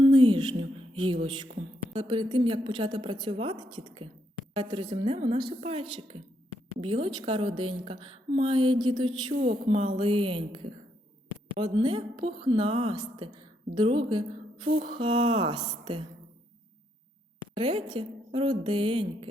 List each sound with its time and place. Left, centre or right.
0.0 s speech: centre
1.5 s a sound: right
2.0 s a woman's voice: right
17.5 s a woman's voice: right